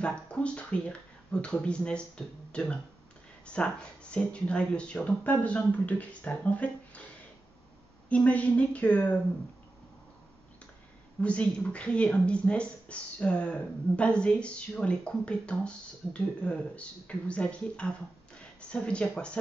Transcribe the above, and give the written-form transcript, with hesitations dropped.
Va construire votre business de demain. Ça, c'est une règle sûre. Donc, pas besoin de boule de cristal. En fait, imaginez que vous créez un business basé sur les compétences que vous aviez avant. Ça veut dire quoi? Ça